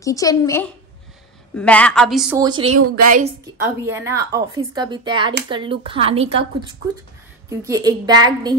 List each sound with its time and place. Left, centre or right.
0.0 s a woman's voice: centre
3.0 s a woman's voice: right
3.8 s speech: centre
7.4 s speech: centre